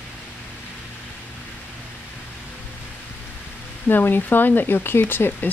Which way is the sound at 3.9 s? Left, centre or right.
Left.